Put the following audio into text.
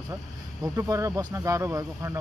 छ। घोप्टो परेर बस्न गाह्रो भएको खण्डमा।